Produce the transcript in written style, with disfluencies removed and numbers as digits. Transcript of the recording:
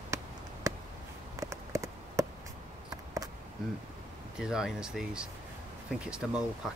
Design as these. I think it's the Molpak